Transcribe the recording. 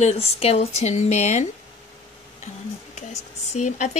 Little skeleton man. I don't know if you guys can see him. I think.